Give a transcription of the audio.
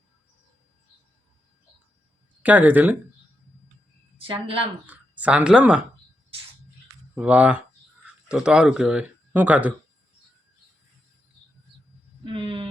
ક્યાં ગઈ હતી? ચાંદલામાં. સાંદલામાં? વાહ, તો તો સારું કહેવાય. શું ખાધું?